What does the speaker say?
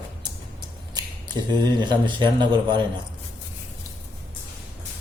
কিছু জিনিস আমি শেয়ার না করে পারি না।